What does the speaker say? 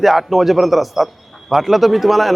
ते 8-9 वाजेपर्यंत असतात. वाटलं तर मी तुम्हाला.